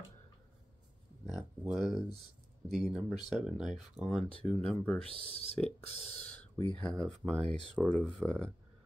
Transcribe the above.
That was the number 7 knife. On to number 6. We have my sort of